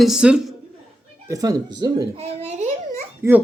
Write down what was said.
Sırf efendim kızım benim. Vereyim mi? Yok.